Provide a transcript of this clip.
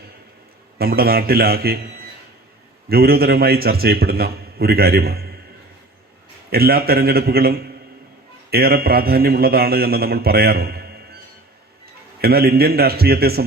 നമ്മുടെ നാട്ടിലാകെ ഗൗരവതരമായി ചർച്ച ചെയ്യപ്പെടുന്ന ഒരു കാര്യമാണ്. എല്ലാ തെരഞ്ഞെടുപ്പുകളും ഏറെ പ്രാധാന്യമുള്ളതാണ് എന്ന് നമ്മൾ പറയാറുണ്ട്. എന്നാൽ ഇന്ത്യൻ രാഷ്ട്രീയത്തെ